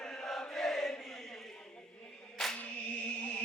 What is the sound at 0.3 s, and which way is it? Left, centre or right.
Chant, centre.